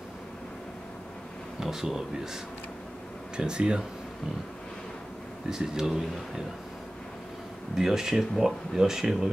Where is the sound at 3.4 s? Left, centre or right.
Centre.